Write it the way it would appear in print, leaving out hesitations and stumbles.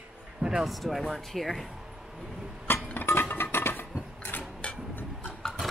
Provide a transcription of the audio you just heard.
What else do I want here?